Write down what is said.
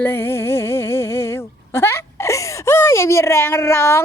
ว เฮ้ยยังมีแรงร้อง